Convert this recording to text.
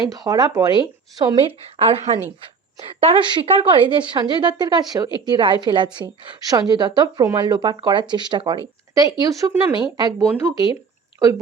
ধরা পড়ে সমীর আর হানিফ। তারা স্বীকার করে যে সঞ্জয় দত্তের কাছেও একটি রাইফেল আছে। সঞ্জয় দত্ত প্রমাণ লোপাট করার চেষ্টা করে, তাই ইউসুফ নামে এক বন্ধুকে ওই।